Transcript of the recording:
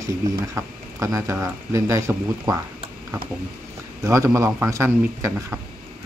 4B นะครับ ก็น่าจะเล่นได้smooth กว่าครับผม เดี๋ยวเราจะมาลองฟังก์ชัน mix กันนะครับ